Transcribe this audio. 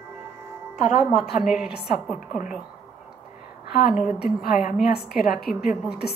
তারাও মাথা নেড়ে সাপোর্ট করলো। হ্যাঁ নুরুদ্দিন ভাই, আমি আজকে রাকিবরে বলতেছি।